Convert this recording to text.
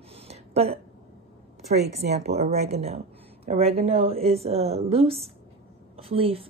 But for example, oregano. Oregano is a loose leaf.